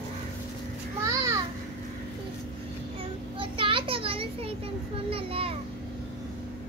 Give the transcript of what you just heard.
ஒரு தாத்தா வயசாயிட்டான்னு சொன்னல.